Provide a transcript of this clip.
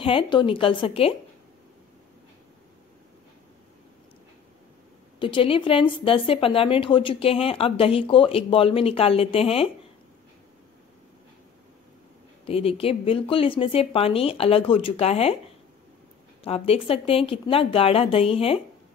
है तो निकल सके। तो चलिए फ्रेंड्स, 10 से 15 मिनट हो चुके हैं। अब दही को एक बाउल में निकाल लेते हैं। तो ये देखिए, बिल्कुल इसमें से पानी अलग हो चुका है। तो आप देख सकते हैं कितना गाढ़ा दही है।